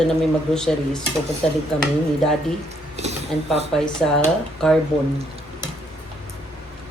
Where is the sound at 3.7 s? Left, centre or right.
Centre.